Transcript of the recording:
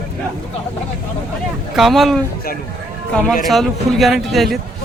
कामाला चालू, फुल गॅरंटी द्यायलेत.